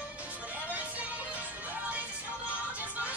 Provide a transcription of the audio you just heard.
Whatever it snows, the world is a snowball just for.